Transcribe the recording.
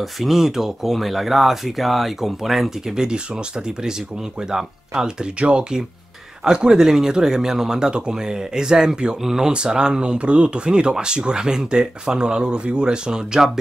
finito, come la grafica, i componenti che vedi sono stati presi comunque da altri giochi. Alcune delle miniature che mi hanno mandato come esempio non saranno un prodotto finito, ma sicuramente fanno la loro figura e sono già